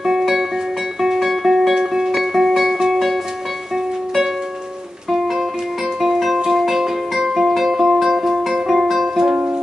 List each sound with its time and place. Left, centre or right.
1.0 s music: centre
6.1 s music: centre